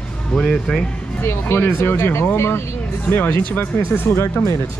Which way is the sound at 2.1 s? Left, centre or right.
Left.